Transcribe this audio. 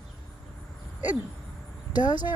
It doesn't